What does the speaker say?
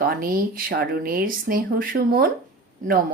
অনেক স্মরণের স্নেহ সুমন। নমস্কার।